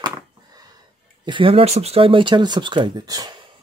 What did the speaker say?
If you have not subscribed my channel, subscribe it.